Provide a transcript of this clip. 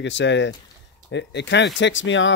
Like I said, it kind of ticks me off.